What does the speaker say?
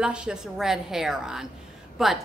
Luscious red hair on. But